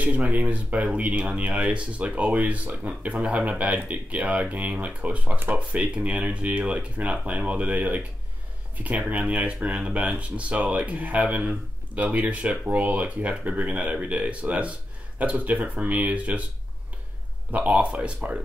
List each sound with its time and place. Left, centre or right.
0.0 s speech: centre
17.5 s speech: centre